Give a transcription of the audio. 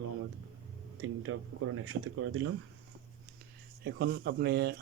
আমাদের তিনটা উপকরণ একসাথে করে দিলাম। এখন আপনি